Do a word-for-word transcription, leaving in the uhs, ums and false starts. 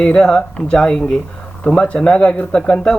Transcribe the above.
रह जाएंगे. ತುಂಬ ಚೆನ್ನಾಗಾಗಿರ್ತಕ್ಕಂಥ.